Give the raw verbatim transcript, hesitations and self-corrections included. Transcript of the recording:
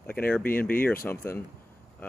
like an Airbnb or something.